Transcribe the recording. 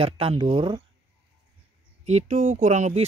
Tandur itu kurang lebih